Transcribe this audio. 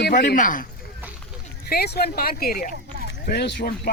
படிமா. Phase 1 park area. Phase 1.